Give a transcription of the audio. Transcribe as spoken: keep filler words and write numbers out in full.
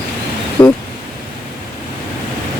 Ooh.